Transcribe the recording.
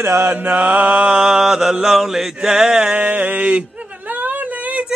Another lonely day.